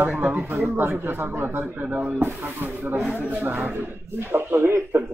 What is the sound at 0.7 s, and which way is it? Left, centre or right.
Speech, right.